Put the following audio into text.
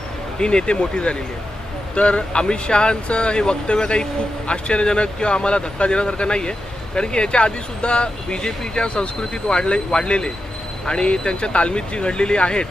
ही नेते मोठी झालेली आहेत. तर अमित शहांचं हे वक्तव्य काही खूप आश्चर्यजनक किंवा आम्हाला धक्का देण्यासारखं नाही आहे, कारण की याच्या आधीसुद्धा बीजेपीच्या संस्कृतीत वाढलेले आणि त्यांच्या तालमीत जी घडलेली आहेत.